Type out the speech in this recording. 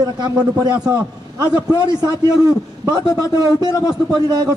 काम गर्नु परेको छ। आज प्रहरी साथीहरू बाटो बाटोमा उभिएर बस्नु परिरहेको।